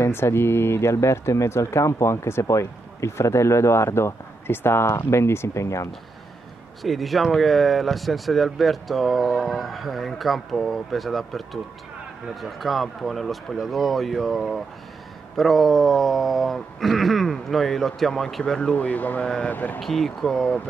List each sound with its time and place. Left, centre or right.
0.0 s speech: left
6.8 s speech: centre
18.5 s speech: centre
18.8 s speech: left
19.2 s speech: centre
19.5 s speech: left
19.8 s speech: centre